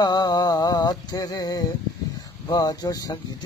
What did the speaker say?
تیرے باجھوں سنگی۔